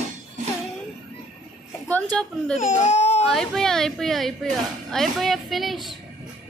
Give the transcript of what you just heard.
కొంచెం ఉంది. అయిపోయా అయిపోయా అయిపోయా అయిపోయా, ఫినిష్.